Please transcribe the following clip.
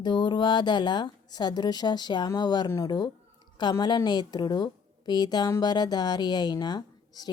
దూర్వాదళ సదృశ శ్యామవర్ణుడు, కమలనేత్రుడు, పీతాంబరధారియైన.